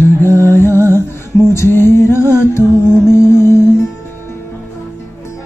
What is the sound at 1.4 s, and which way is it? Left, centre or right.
Music, left.